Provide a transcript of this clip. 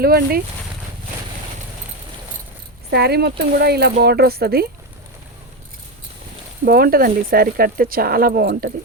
అండి. శారీ మొత్తం కూడా ఇలా బార్డర్ వస్తుంది. బాగుంటుందండి శారీ కడితే చాలా బాగుంటుంది.